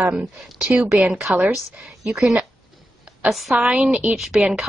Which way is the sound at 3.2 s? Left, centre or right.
Centre.